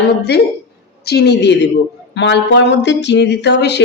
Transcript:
মধ্যে চিনি দিয়ে দেব। মালপোয়ার মধ্যে চিনি দিতে হবে।